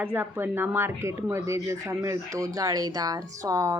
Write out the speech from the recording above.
आज आपण ना मार्केटमध्ये जसा मिळतो जाळीदार, सॉफ्ट.